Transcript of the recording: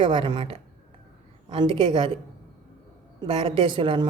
చెప్పేవారన్నమాట. అందుకే కాదు, భారతదేశంలో.